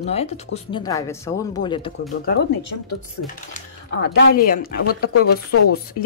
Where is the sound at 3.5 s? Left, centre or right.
Left.